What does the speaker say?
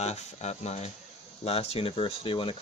At my last university when it